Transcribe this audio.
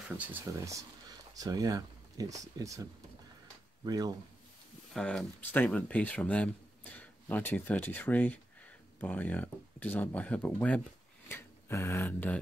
References for this. So yeah, it's a real statement piece from them. 1933, by designed by Herbert Webb, and